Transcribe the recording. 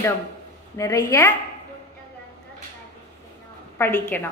நிறைய படிக்கணும்.